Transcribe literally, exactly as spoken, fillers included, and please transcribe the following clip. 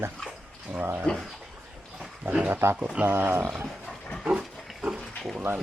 Na. Uh, nakakatakot na kunan.